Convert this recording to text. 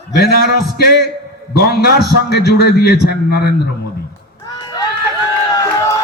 বেনারসকে গঙ্গার সঙ্গে জুড়ে দিয়েছেন নরেন্দ্র মোদী।